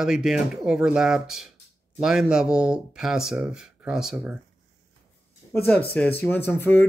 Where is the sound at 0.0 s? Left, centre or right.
Centre.